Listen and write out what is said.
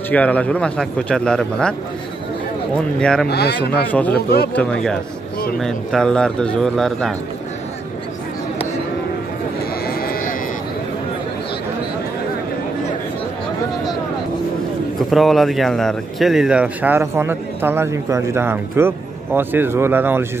Ichiga aralash bo'lib, mana shunaqa ko'chatlari bilan 10,5 million so'mdan sotilibdi оптом iga. Sementallarni zo'rlaridan. Ko'proq oladiganlar kelinglar, Shahrixonni tanlash imkoni juda ham ko'p. Olsangiz zo'rlardan olishingiz.